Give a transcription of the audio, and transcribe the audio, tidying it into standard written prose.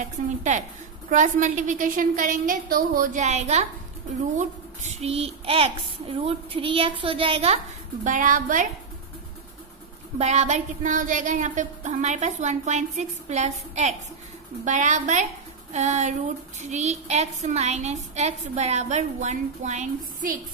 X metre. Cross multiplication करेंगे तो हो जाएगा √3x, √3x हो जाएगा बराबर बराबर कितना हो जाएगा यहाँ पे हमारे पास 1.6 प्लस x बराबर √3x minus x बराबर 1.6।